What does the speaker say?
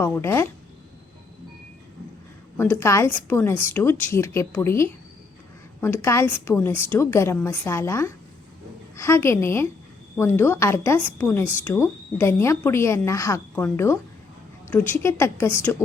Powder, ಒಂದು ಕಾಲು ಸ್ಪೂನಷ್ಟು ಜೀರಿಗೆ ಪುಡಿ, ಒಂದು ಕಾಲು ಸ್ಪೂನಷ್ಟು ಗರಂ ಮಸಾಲ, ಹಾಗೆಯೇ ಒಂದು ಅರ್ಧ ಸ್ಪೂನಷ್ಟು ಧನಿಯಾ ಪುಡಿಯನ್ನು ಹಾಕ್ಕೊಂಡು ರುಚಿಗೆ ತಕ್ಕಷ್ಟು.